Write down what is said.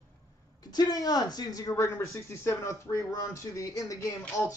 Continuing on, CNC Group break number 6703, we're on to the In the Game Alt.